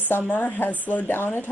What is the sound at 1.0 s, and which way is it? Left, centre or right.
Speech, left.